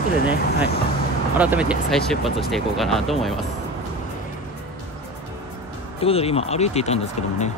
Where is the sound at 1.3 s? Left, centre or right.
Centre.